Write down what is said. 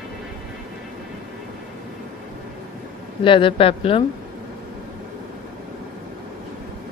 Leather peplum.